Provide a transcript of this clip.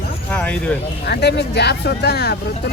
5,000. అంటే మీకు జాబ్స్ వద్దా వృత్తులు?